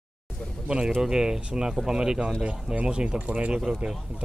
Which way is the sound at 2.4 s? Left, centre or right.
Right.